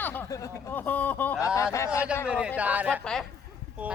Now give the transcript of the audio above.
โอ้โห ไป ไป จังเลยเนี่ย ตาเนี่ย ไป